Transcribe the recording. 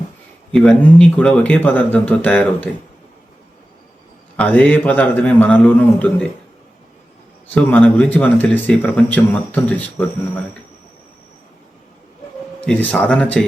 ఇవన్నీ కూడా ఒకే పదార్థంతో తయారవుతాయి. అదే పదార్థమే మనలోనూ ఉంటుంది. సో మన గురించి మనం తెలిస్తే ప్రపంచం మొత్తం తెలిసిపోతుంది మనకి. ఇది సాధన.